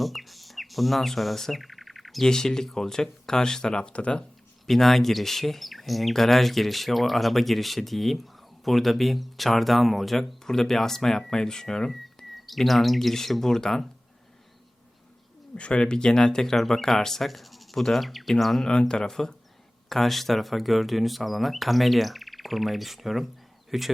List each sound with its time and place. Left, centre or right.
0.0 s bird: centre
2.2 s speech: centre
4.6 s speech: centre
11.9 s speech: centre
15.5 s speech: left; by 18.7 s centre
18.7 s speech: left; by 23.9 s centre